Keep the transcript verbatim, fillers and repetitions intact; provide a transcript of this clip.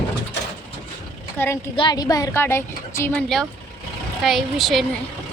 कारण की गाडी बाहेर काढायची म्हणल्यावर काही विषय नाही.